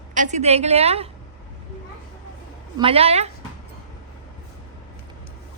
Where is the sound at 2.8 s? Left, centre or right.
Centre.